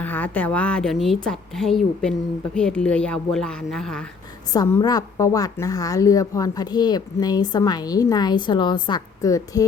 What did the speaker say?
นะคะ แต่ว่าเดี๋ยวนี้จัดให้อยู่เป็นประเภทเรือยาวโบราณนะคะสำหรับประวัตินะคะ เรือพรพระเทพในสมัยนายชลอศักดิ์เกิดเท